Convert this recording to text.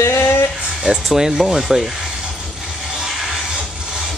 That's twin born for you.